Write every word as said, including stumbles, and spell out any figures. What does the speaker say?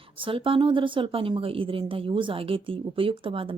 ಸ್ವಲ್ಪ ಅನ್ನೋದ್ರ ಸ್ವಲ್ಪ ನಿಮಗೆ ಇದರಿಂದ ಯೂಸ್ ಆಗೈತಿ, ಉಪಯುಕ್ತವಾದ.